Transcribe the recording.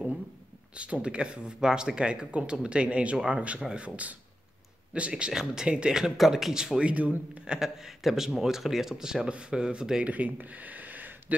Stond ik even verbaasd te kijken, komt er meteen een zo aangeschuifeld. Dus ik zeg meteen tegen hem, kan ik iets voor je doen? Dat hebben ze me ooit geleerd op de zelfverdediging.